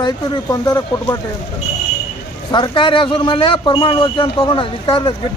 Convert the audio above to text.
ರೈತರಿಗೆ ತೊಂದರೆ ಕೊಟ್ಬೇಡ್ರಿ ಅಂತ ಸರ್ಕಾರಿ ಹೆಸರು ಮೇಲೆ ಪ್ರಮಾಣ ವಚನ ತೊಗೊಂಡು ಅಧಿಕಾರದ.